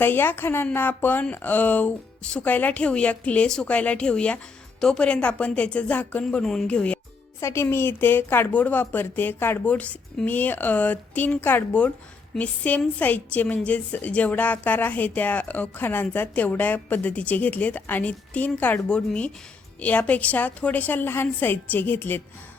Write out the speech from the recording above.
तर या खणांना आपण सुकायला ठेवूया, क्ले सुकायला ठेवूया. तोपर्यंत आपण त्याचं झाकण बनवून घेऊया. त्यासाठी मी इथे कार्डबोर्ड वापरते. कार्डबोर्ड मी 3 कार्डबोर्ड मी सेम साईजचे, म्हणजेच जेवढा आकार आहे त्या खणांचा तेवढ्या पद्धतीचे घेतलेत आणि 3 कार्डबोर्ड मी यापेक्षा थोड्याशा लहान साईजचे घेतलेत.